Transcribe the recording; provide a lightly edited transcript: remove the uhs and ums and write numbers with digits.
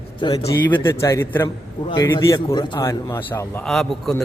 ജീവിത ചരിത്രം എഴുതിയ ഖുർആൻ, മാഷാ അല്ലാഹ്. ആ ബുക്കൊന്ന്.